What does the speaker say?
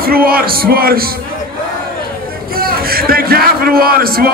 For the waters, waters. Thank God for the waters, waters.